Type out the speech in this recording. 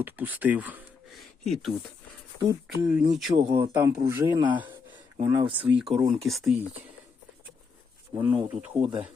Пустив. І тут. Тут нічого, там пружина, вона в своїй коронці стоїть. Воно тут ходить.